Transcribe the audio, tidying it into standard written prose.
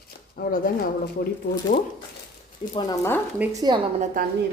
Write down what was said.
அவ்வளோதாங்க, அவ்வளோ பொடி போதும். இப்போ நம்ம மிக்சி அலம்பின தண்ணி.